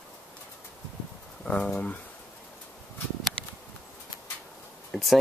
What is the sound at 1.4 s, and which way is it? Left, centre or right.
Speech, left.